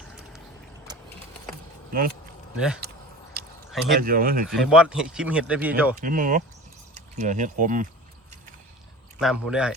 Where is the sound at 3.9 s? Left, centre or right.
Right.